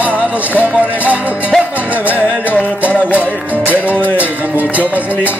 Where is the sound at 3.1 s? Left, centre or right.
Right.